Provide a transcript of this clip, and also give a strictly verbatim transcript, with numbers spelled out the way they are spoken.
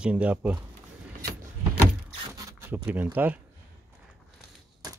De apă suplimentar.